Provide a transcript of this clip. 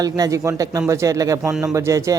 માલિકના જે contact number છે, એટલે કે ફોન નંબર જે છે.